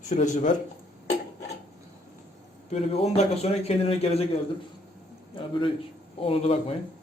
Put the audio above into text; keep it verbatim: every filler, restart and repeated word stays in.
Süreci var. Böyle bir on dakika sonra kendine gelecek evdir. Yani böyle onu da bakmayın.